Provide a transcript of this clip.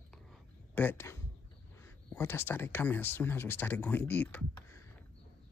But water started coming as soon as we started going deep.